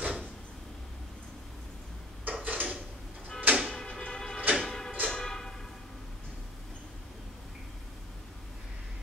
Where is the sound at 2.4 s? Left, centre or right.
Right.